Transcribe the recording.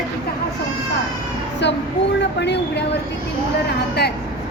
तिचा हा संसार संपूर्णपणे उघड्यावरती ती मुलं राहत आहेत.